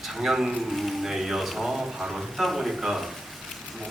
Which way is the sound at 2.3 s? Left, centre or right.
Centre.